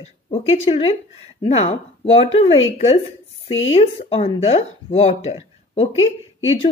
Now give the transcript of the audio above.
Okay children, now water vehicles sails on the water. Okay, ये जो